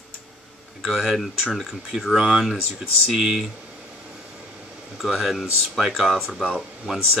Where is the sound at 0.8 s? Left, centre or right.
Centre.